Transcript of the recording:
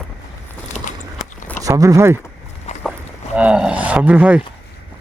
সাব্বির ভাই, সাব্বির ভাই।